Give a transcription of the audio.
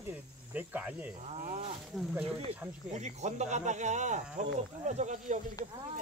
내 거 아니에요. 그러니까 여기 잠시 그냥 물이 건너가다가 저기서 뚫어져가지고 여기 이렇게.